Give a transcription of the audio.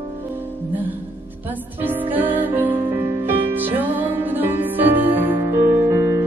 Nad pastwiskami ciągnący dym.